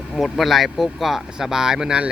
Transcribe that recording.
หมดเมื่อไหร่ปุ๊บก็สบายเมื่อนั้นแหละ